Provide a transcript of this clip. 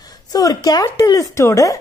so ஒரு கேட்டலிஸ்டோட